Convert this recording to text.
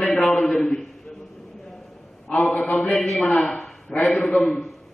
రావడం జరిగింది. ఆ ఒక కంప్లైంట్ని మన రాయదుర్గం.